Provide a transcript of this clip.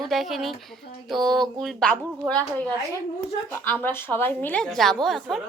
দেখেনি। তো বাবুর ঘোরা হয়ে গেছে, তো আমরা সবাই মিলে যাব এখন।